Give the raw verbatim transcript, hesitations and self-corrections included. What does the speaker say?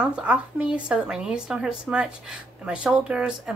Off me so that my knees don't hurt so much, and my shoulders and